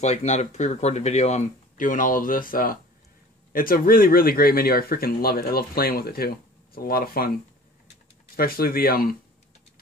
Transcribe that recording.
Like, not a pre-recorded video, I'm doing all of this. It's a really, really great menu. I freaking love it. I love playing with it too. It's a lot of fun. Especially the